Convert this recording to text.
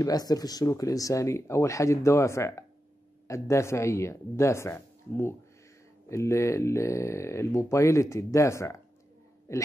بيأثر في السلوك الإنساني؟ أول حاجة الدوافع، الدافعية، الدافع، ال mobility، الدافع.